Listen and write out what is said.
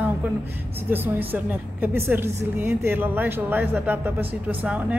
Kuandu situasaun sira-ne'e, kabesa reziliente, lalais, lalais adapta ba situasaun ne'e.